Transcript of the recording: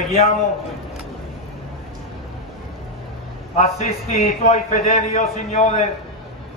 Preghiamo. Assisti i tuoi fedeli, o Signore,